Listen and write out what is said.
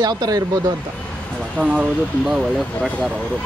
ಯಾವ ಥರ ಇರ್ಬೋದು ಅಂತ? ವಾಟಾಳ್ ನಾಗರಾಜು ತುಂಬ ಒಳ್ಳೆಯ ಹೋರಾಟಗಾರ ಅವರು.